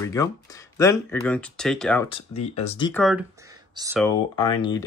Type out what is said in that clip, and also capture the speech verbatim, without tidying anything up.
Here we go. Then you're going to take out the S D card. So I need